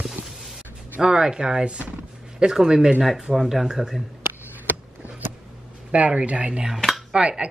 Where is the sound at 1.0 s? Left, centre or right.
Right.